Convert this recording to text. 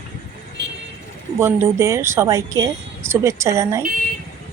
বন্ধুদের সবাইকে শুভেচ্ছা জানাই।